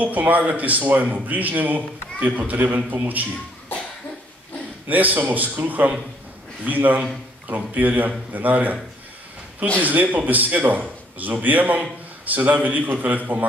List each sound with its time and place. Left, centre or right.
0.0 s speech: right
4.8 s speech: right
9.8 s speech: right